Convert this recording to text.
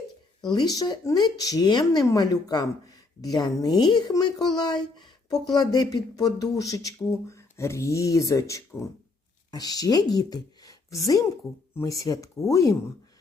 Лише нечемним малюкам. Для них Миколай покладе під подушечку різочку. А ще, діти, взимку ми святкуємо.